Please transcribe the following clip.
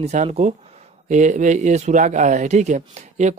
निशान को ये सुराग आया है, ठीक है। ये।